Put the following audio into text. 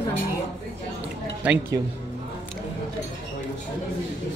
Thank you.